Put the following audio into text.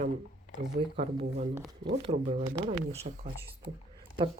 Викарбовано. От робили, да, раніше качество. Так.